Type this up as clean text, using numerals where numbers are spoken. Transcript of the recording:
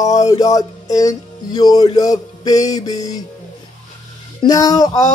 Caught up in your love, baby. Now.